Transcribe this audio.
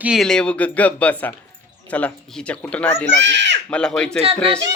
केले उग गप बसा. चला, हिच्या कुठं नादी लागू, मला व्हायचंय फ्रेश.